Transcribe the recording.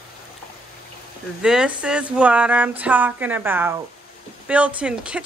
This is what I'm talking about. Built-in kitchen.